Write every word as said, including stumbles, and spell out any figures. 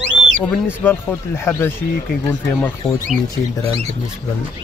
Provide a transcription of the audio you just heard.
وبالنسبة للخوت الحبشي كيقول فيهم الخوت مئتين درهم بالنسبة.